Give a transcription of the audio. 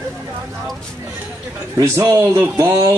Result of bout.